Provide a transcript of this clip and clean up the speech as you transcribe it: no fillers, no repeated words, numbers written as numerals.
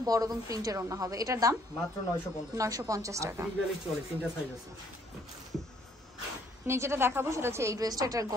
বড় এবং প্রিন্টের ওড়না হবে। এটার দাম মাত্র 950। 950 টাকা। 38, 42, 44 তিনটা সাইজ আছে। নেক্সট যেটা দেখাবো সেটা হচ্ছে এই ড্রেসটা। এটার।